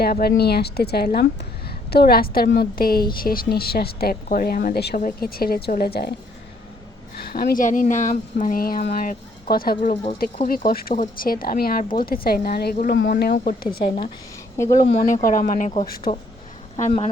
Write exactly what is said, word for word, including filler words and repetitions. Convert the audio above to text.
আবার নিয়ে আসতে চাইলাম, তো রাস্তার মধ্যে এই শেষ নিঃশ্বাস ত্যাগ করে আমাদের সবাইকে ছেড়ে চলে যায়। আমি জানি না, মানে আমার কথাগুলো বলতে খুবই কষ্ট হচ্ছে, আমি আর বলতে চাই না, আর এগুলো মনেও করতে চাই না। এগুলো মনে করা মানে কষ্ট। আর।